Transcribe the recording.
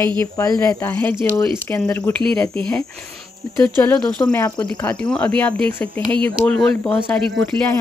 ये फल रहता है जो इसके अंदर गुठली रहती है। तो चलो दोस्तों मैं आपको दिखाती हूँ। अभी आप देख सकते हैं ये गोल गोल बहुत सारी गुठलियाँ।